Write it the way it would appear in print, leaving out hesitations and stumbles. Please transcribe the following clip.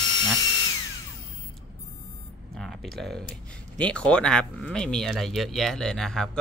นะ ปิดเลย นี่โค้ดนะครับ ไม่มีอะไรเยอะแยะเลยนะครับ